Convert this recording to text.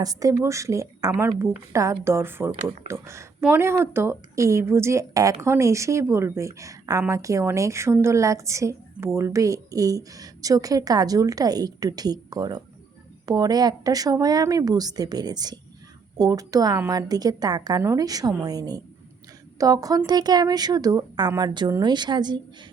সাজতে বসলে আমার বুকটা দরফর করতো। মনে হতো এই বুঝি এখন এসেই বলবে আমাকে অনেক সুন্দর লাগছে, বলবে এই চোখের কাজলটা একটু ঠিক করো। পরে একটা সময় আমি বুঝতে পেরেছি ওর তো আমার দিকে তাকানোরই সময় নেই। তখন থেকে আমি শুধু আমার জন্যই সাজি।